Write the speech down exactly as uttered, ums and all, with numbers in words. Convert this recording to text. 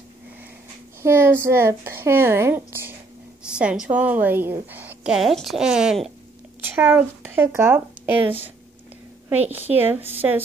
Here's a parent central where you get it, and child pickup is right here, says.